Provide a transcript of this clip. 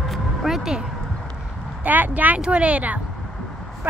Right there. That giant tornado.